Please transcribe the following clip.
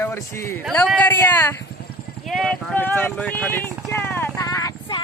वर्षी. लवकर या. आम्ही चाललोय खालीच. 4.